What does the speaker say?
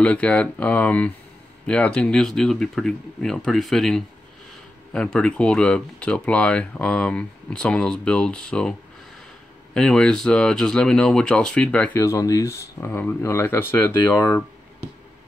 Look at. Yeah, I think these would be pretty, you know, pretty fitting and pretty cool to apply in some of those builds. So anyways, just let me know what y'all's feedback is on these. You know, like I said, they are